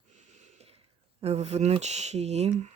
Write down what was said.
Вночі.